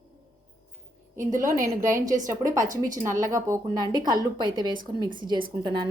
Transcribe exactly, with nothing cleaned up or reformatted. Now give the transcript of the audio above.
ఇందులో నేను గ్రైండ్ చేసేటప్పుడు పచ్చిమిర్చి నల్లగా పోకుండా అండి కల్లుప్పు అయితే వేసుకొని మిక్సీ చేసుకుంటున్నాను.